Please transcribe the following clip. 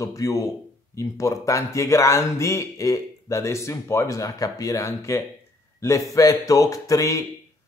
Più importanti e grandi, e da adesso in poi bisogna capire anche l'effetto Oaktree.